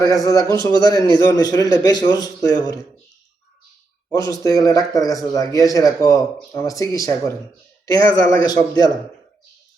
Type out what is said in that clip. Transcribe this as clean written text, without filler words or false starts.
কাছে যা কোন সময় জানেন নি, যখন শরীরটা বেশি অসুস্থ হয়ে পড়ে, অসুস্থ হয়ে গেলে ডাক্তারের কাছে যা, গিয়ে সেরা ক আমার চিকিৎসা করেন, টেহা যা লাগে সব দিলাম।